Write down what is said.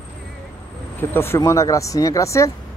Aqui eu tô filmando a Gracinha. Gracinha?